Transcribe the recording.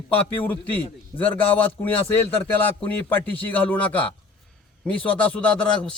पापी वृत्ती जर गावात कुणी असेल तर त्याला कुणी पाठीशी घालू नका. मी स्वतः सुद्धा जरा.